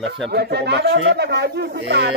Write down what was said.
On a fait un petit tour au marché et